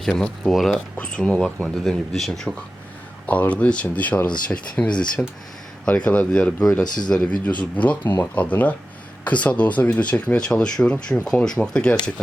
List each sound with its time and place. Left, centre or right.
0.0 s speech: centre
0.9 s speech: centre
3.2 s speech: centre